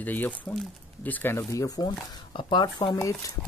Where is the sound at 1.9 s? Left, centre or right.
Left.